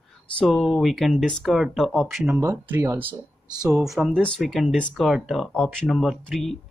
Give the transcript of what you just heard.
So we can discard option number 3 also. So from this we can discard option number 3.